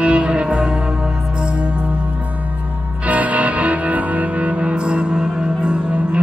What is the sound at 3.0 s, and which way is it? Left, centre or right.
Music, right.